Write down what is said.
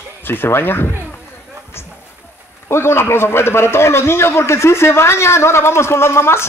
¿Sí se baña? Oiga, un aplauso fuerte para todos los niños porque sí se bañan. Ahora vamos con las mamás.